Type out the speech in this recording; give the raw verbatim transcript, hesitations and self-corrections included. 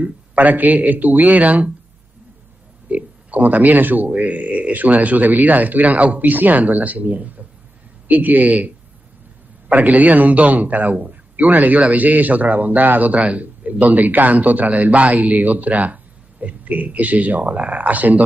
Para que estuvieran, eh, como también es, su, eh, es una de sus debilidades, estuvieran auspiciando el nacimiento y que para que le dieran un don cada una. Y una le dio la belleza, otra la bondad, otra el, el don del canto, otra la del baile, otra, este, qué sé yo, la.